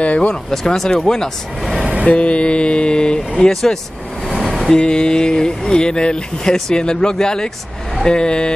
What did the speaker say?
Bueno, las que me han salido buenas. Y eso es. Y en el blog de Alex.